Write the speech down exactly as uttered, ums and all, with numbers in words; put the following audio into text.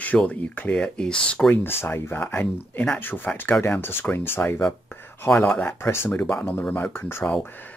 Sure that you clear is screensaver, and in actual fact go down to screensaver, highlight that, press the middle button on the remote control.